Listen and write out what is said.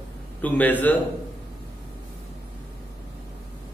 To measure.